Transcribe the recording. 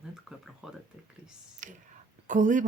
Ниткою проходити крізь. Коли